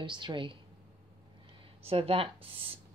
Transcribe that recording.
Those three. So that's